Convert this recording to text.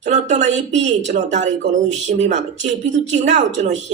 ကျွန်တော်တော်လှန်ရေးပြီးရင်ကျွန်တော်ဒါတွေအကုန်လုံးရှင်းပေးပါမယ်။ပြည်သူကျေနပ်အောင်ကျွန်တော်ရှင်း။